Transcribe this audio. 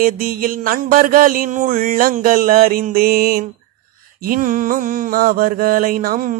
வேதியில் நண்பர்களின் உள்ளங்கள் அறிந்தேன். இன்னும் அவர்களை நம்.